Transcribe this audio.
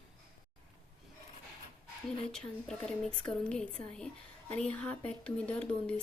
याला छान प्रकारे मिक्स करून घ्यायचं आहे आणि हा पॅक तुम्ही दर 2 दिवस.